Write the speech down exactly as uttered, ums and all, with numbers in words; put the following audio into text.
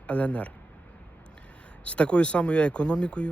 Л Н Р. З такою самою економікою.